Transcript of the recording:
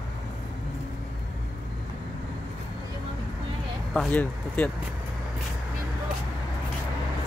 តោះយើងទៅទៀត។